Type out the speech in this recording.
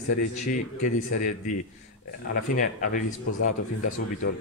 Serie C che di Serie D. Alla fine avevi sposato fin da subito.